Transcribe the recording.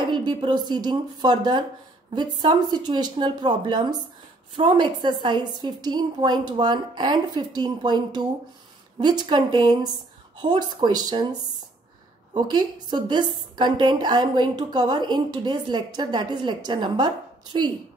I will be proceeding further with some situational problems from exercise 15.1 and 15.2, which contains HOTS questions. Okay, so this content I am going to cover in today's lecture, that is lecture number 3.